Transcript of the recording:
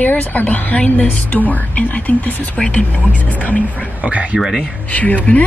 Stairs are behind this door, and I think this is where the noise is coming from. Okay, you ready? Should we open it?